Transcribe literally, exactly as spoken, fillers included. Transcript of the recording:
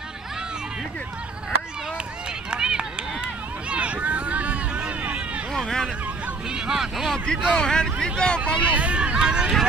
Kick it. There you go. Come on, Hannah. Come on, keep going, Hannah. Keep going, Pablo.